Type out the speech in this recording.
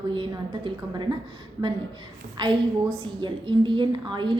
ಏನು ಅಂತ ತಿಳ್ಕೊಂಬರೋಣ ಬನ್ನಿ. IOCL, Indian Oil.